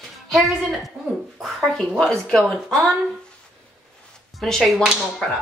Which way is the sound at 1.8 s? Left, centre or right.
Centre.